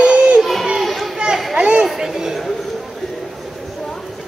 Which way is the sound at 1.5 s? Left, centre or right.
Right.